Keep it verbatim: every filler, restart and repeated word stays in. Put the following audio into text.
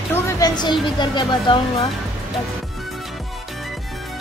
To be pencil भी करके बताऊंगा।